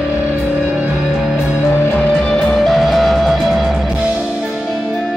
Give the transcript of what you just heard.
(no speech)